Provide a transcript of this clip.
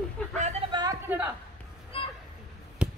അതിന്റെ ബാക്കിലടാ.